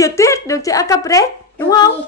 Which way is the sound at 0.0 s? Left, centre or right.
Centre.